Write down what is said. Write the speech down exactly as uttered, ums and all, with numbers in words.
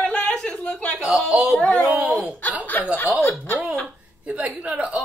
Lashes look like an old, old broom. broom. I was like, an old broom? He's like, you know the